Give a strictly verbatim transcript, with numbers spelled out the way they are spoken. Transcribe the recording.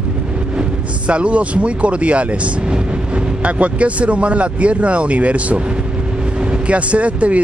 Saludos muy cordiales a cualquier ser humano en la Tierra o en el universo que acceda a este video.